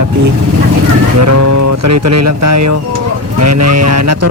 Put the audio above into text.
Pero tuloy-tuloy lang tayo. Ngayon ay natural.